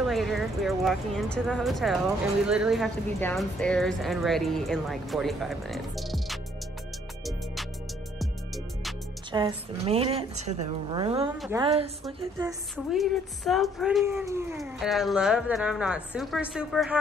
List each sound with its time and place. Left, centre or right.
0.0 s speech: centre
9.3 s a woman's voice: centre
11.2 s speech: centre
11.6 s a woman's voice: centre
12.7 s speech: centre